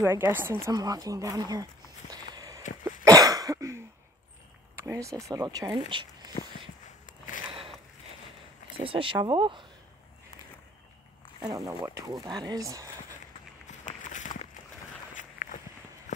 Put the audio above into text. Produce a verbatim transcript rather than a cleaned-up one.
I guess, since I'm walking down here. Where's this little trench? Is this a shovel? I don't know what tool that is.